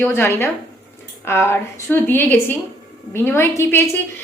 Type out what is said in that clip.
জানি না। আর শুধু দিয়ে গেছি, বিনিময়ে কি পেয়েছি?